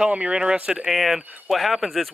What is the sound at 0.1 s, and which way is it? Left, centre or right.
Speech, right.